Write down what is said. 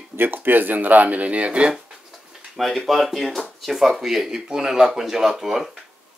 Decupez din ramele negre. Mai departe, ce fac cu ei? Îi pun la congelator.